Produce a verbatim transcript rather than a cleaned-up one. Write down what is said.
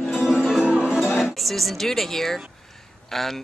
Susan Duda here. And